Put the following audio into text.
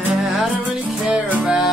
I don't really care about.